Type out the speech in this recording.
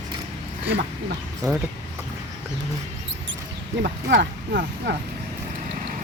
ഇനി ബാ, ഇനി ബാ. ഇനി ബാ, ഇനി വാടാ, ഇനി വാടാ, ഇനി വാടാ.